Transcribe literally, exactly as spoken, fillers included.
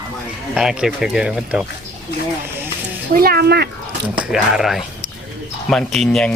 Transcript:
อ่าเก็บเก็บเก็บมันตก วิลามอ่ะ มันคืออะไร มันกินยัง